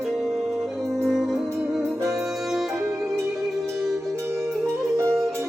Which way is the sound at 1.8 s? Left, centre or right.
Right.